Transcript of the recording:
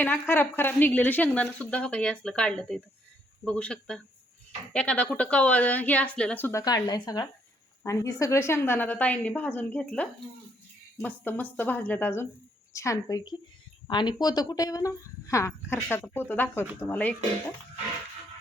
ना खराब खराब निघलेलं शेंगदाणा सुद्धा हो का हे असलं काढलं तर इथं बघू शकता. एखादा कुठं कवा हे असलेला सुद्धा काढलाय सगळा. आणि हे सगळं शेंगदाणा आता ताईंनी भाजून घेतलं, मस्त मस्त भाजल्यात अजून छानपैकी. आणि पोतं कुठे आहे ना, हां खरसाचं पोतं दाखवते तुम्हाला एक मिनटं.